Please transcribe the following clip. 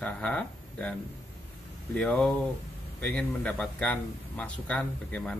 Usaha dan beliau pengen mendapatkan masukan bagaimana.